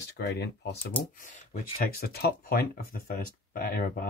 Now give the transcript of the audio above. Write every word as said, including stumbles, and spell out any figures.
Gradient possible, which takes the top point of the first error bar.